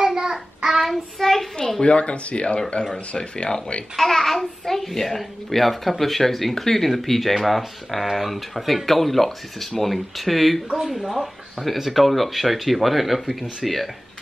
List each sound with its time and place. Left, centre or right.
0.0 s child singing: right
0.8 s a child's voice: centre
1.8 s speech: left
3.2 s speech: left
3.9 s a child's voice: centre
10.8 s speech: centre